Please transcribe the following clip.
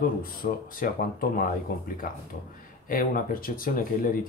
Russo sia quanto mai complicato. È una percezione che lei ritiene?